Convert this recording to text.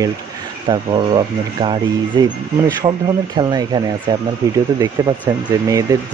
তারপর আপনার গাড়ি, যে মানে সব ধরনের খেলনা এখানে আছে। আপনার ভিডিওতে দেখতে পাচ্ছেন যে মেয়েদের।